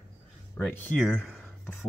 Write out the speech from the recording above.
Right here, before.